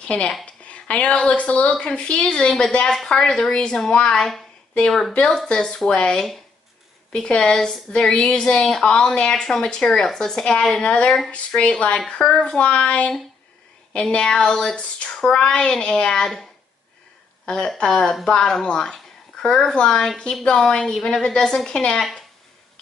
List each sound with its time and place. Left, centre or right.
0.0 s a woman's voice: left
5.5 s a woman's voice: centre
14.1 s speech: centre
14.8 s a woman's voice: left
17.5 s speech: centre